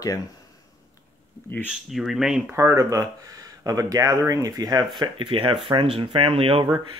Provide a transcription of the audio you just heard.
And you remain part of a gathering if you have friends and family over.